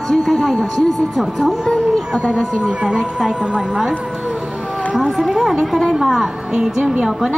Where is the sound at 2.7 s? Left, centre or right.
Right.